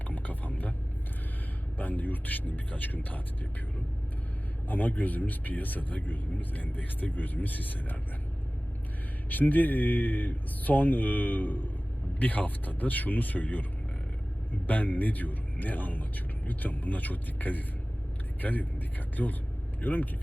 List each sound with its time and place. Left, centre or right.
0.1 s vehicle: left
1.8 s speech: left
4.7 s speech: left
9.3 s speech: left